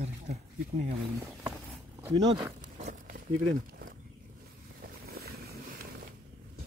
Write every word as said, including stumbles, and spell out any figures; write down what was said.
इकडून ह्या बाजूने. विनोद, इकडे ना.